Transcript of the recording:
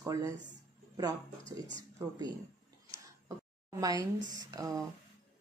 Called as prop, so it's propane. Combines.